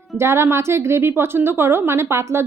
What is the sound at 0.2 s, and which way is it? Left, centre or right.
A woman's voice, right.